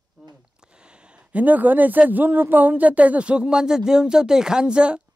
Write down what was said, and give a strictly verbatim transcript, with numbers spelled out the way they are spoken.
हिँड्नुको भने चाहिँ जुन रूपमा हुन्छ त्यस्तो सुख मान्छ, जे हुन्छ त्यही खान्छ।